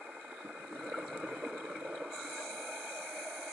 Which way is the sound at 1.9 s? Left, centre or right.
Centre.